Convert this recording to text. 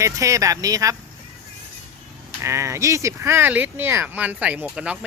เท่ๆแบบนี้ครับ 25 ลิตรเนี่ย มันใส่หมวกกันน็อกไม